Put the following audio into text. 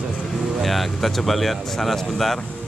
Ya, kita coba lihat sana sebentar.